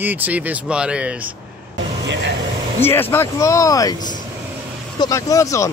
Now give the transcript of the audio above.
YouTube is right is. Yeah. Yes, Mack Rides! Got Mack Rides on.